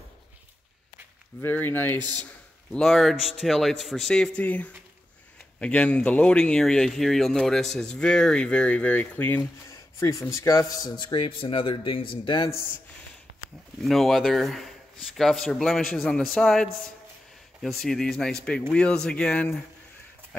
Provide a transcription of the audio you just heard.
Very nice large taillights for safety. Again, the loading area here, you'll notice, is very, very, very clean, free from scuffs and scrapes and other dings and dents. No other scuffs or blemishes on the sides. You'll see these nice big wheels again.